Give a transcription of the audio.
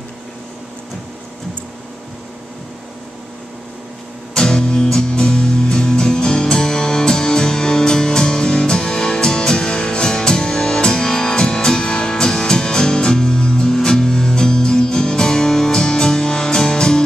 (no speech)